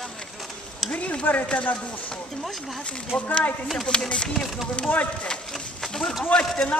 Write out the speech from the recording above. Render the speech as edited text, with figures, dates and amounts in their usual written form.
Гріх берете на душу. Ти можеш багато людей? Покайтеся, поки не пізно, виходьте. Виходьте на.